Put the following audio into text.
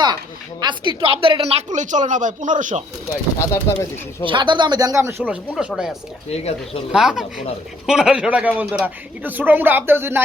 আজকে একটু আপনার এটা না করলেই চলে না ভাই, 1500। ভাই সাদার দামে দিছি, 16। সাদার দামে দেন আপনি 1600, 1500 টাকা আজকে। ঠিক আছে, 1600। হ্যাঁ? 1500। 1500 টাকা বন্ধুরা, একটু ছোটো মোটো আপনার যদি না।